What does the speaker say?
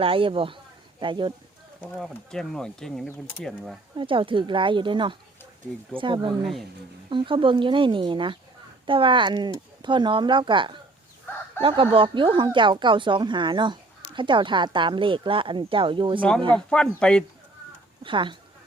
หลายอยู่บ่ตายศ เพราะว่ามันแกล้งหน่อยแกล้งอย่างนี้เพิ่นเขียนว่า เขาเจ้าถือหลายอยู่เด้เนาะ จริงตัว ทราบ ก็เบิ่ง เบิ่งนะ นี่ เขาเบิ่งอยู่ในนี่นะแต่ว่าอันพ่อน้อมเราก็บอกอยู่ของเจ้า925เนาะเขาเจ้าถ่าตามเลขละอันเจ้าอยู่สิ น้องก็ฟันไป ค่ะ